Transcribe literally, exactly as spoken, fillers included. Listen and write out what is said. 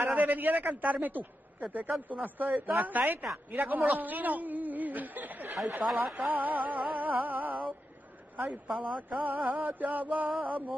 Ahora debería de cantarme tú. Que te canto una saeta. Una saeta. Mira cómo los chinos. Ay, pa' la ca, ay, pa' la calle vamos.